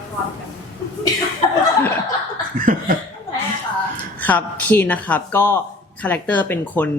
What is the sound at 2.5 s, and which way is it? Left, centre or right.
Laughter, right.